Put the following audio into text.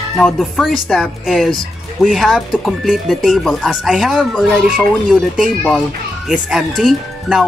Now, the first step is we have to complete the table. As I have already shown you, the table is empty. Now,